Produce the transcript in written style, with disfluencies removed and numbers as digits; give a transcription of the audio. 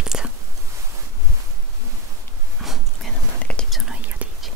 Meno male che ci sono io, dici.